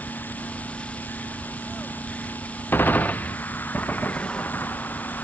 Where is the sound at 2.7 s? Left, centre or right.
Left.